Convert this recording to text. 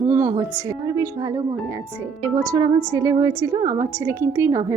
হোমও হচ্ছে। আমার বেশ ভালো মনে আছে, এবছর আমার ছেলে হয়েছিল। আমার ছেলে কিন্তু এই নভেম্বর।